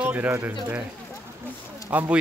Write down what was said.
내려야 되는데 안 보이.